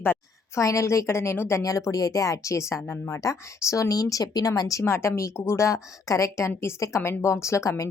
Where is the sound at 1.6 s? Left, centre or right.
Left.